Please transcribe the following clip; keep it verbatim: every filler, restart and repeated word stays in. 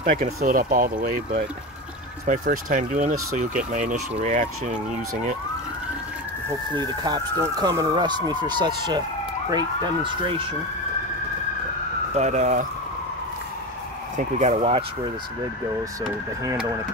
Not gonna fill it up all the way, but it's my first time doing this, so you'll get my initial reaction and using it. And hopefully the cops don't come and arrest me for such a great demonstration. But uh, I think we gotta watch where this lid goes so the handle, when it